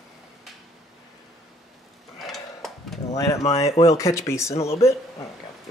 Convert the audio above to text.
Gonna line up my oil catch basin a little bit. Okay.